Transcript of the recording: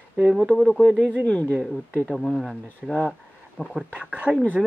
もともとこれディズニーで売っていたものなんですが、これ高いんですよね。